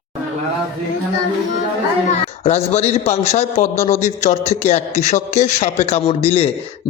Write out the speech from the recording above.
রাজবাড়ীর পাংশায় পদ্মা নদীর চর থেকে এক কৃষককে সাপে কামড় দিলে।